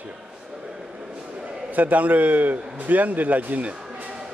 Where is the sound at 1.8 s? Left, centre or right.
Right.